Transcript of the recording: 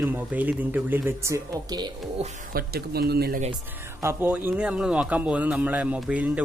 Mobile ഇതിന്റെ ഉള്ളിൽ വെച്ച്. ഓക്കെ, ഒറ്റക്ക് പൊന്തുന്നില്ല ഗൈസ്. അപ്പോൾ ഇനി നമ്മൾ നോക്കാൻ പോകുന്നത് നമ്മളെ മൊബൈലിന്റെ.